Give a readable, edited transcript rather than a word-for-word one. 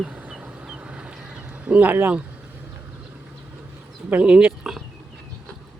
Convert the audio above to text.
Nga lang. Sobrang init.